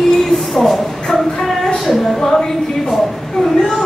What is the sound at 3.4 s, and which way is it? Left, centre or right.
Speech, left.